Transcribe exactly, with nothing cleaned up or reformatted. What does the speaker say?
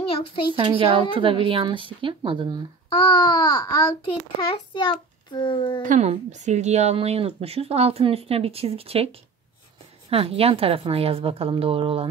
Yoksa hiçbir şey Sence altıda bir yanlışlık yapmadın mı? Aa, altıyı ters yaptım. Tamam, silgiyi almayı unutmuşuz. Altının üstüne bir çizgi çek. Heh, yan tarafına yaz bakalım doğru olanı.